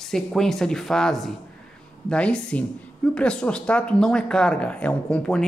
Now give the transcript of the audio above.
Sequência de fase, daí sim. E o pressostato não é carga, é um componente.